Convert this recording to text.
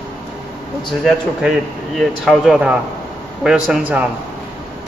我直接就可以也操作它，我要生产。